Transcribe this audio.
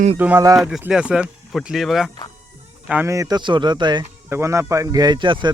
तुम्हाला दिसली असेल फुटली बघा, आम्ही इथंच शोधत आहे. तर कोणा घ्यायची असेल.